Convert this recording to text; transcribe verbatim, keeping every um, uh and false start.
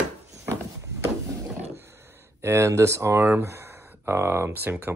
And this arm, um, same company.